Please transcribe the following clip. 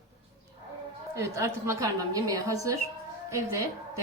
Evet, artık makarnam yemeğe hazır. Evde.